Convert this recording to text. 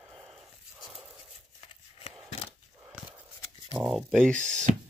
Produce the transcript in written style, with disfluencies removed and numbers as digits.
All base.